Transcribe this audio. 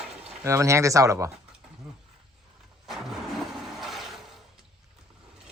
เออมันแห้งแต่เช้าแล้วบ่